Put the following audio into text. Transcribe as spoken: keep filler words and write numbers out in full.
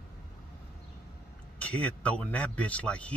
Kid throwing that bitch like he.